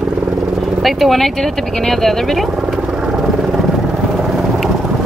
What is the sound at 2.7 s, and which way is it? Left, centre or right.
Vehicle, centre.